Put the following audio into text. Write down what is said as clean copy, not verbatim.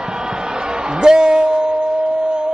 Gol!